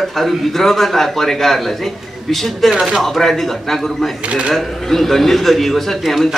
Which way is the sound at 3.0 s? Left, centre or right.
Centre.